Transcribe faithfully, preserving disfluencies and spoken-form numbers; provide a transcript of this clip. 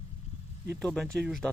I to będzie już.